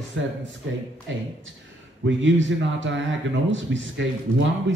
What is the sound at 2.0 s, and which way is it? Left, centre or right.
A man's voice, right.